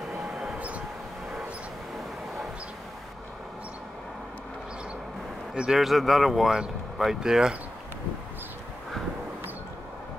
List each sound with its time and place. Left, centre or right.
0.2 s a sound: centre
0.6 s vehicle: right
5.5 s a man's voice: centre
5.8 s speech: centre